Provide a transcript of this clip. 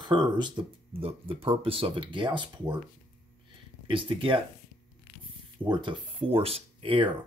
Occurs, the purpose of a gas port is to get or to force air.